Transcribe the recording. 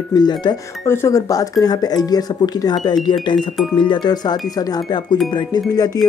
मिल जाता है। और दोस्तों अगर बात करें यहाँ पे HDR support की तो यहाँ पे HDR10 support मिल जाता है। और साथ ही साथ यहाँ पे आपको जो ब्राइटनेस मिल जाती है।